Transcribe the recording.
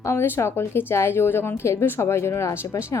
আমাদের সকলকে চায় যে ও যখন খেলবে সবাই যেন ওর আশেপাশে।